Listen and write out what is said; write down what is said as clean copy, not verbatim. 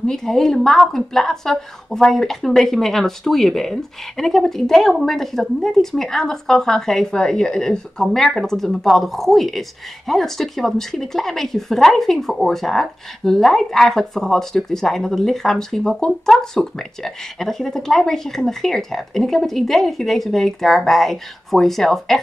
Niet helemaal kunt plaatsen of waar je echt een beetje mee aan het stoeien bent. En ik heb het idee op het moment dat je dat net iets meer aandacht kan gaan geven, je kan merken dat het een bepaalde groei is. Dat stukje wat misschien een klein beetje wrijving veroorzaakt, lijkt eigenlijk vooral het stuk te zijn dat het lichaam misschien wel contact zoekt met je. En dat je dat een klein beetje genegeerd hebt. En ik heb het idee dat je deze week daarbij voor jezelf echt